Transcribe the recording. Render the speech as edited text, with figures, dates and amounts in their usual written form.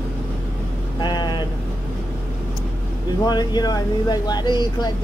And just want to, you know, and he's like, why do you collect